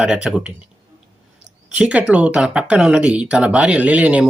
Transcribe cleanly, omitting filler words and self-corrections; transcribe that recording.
రెచ్చగొట్టింది. చీకట్లో తన పక్కన ఉన్నది తన భార్య లీలేనేమో.